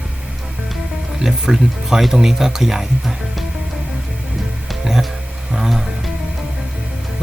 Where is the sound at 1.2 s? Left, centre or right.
Centre.